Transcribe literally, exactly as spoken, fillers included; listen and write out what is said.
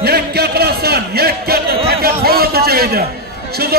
Yakka qilasan, yakka taka qoldi joyida. Shu.